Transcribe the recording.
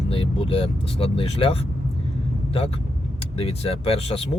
Буде складний шлях. Так, дивіться, перша смуга.